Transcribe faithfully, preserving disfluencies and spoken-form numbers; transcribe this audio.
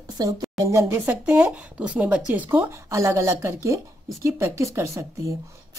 संयुक्त व्यंजन दे सकते हैं, तो उसमें बच्चे इसको अलग अलग करके इसकी प्रैक्टिस कर सकते हैं।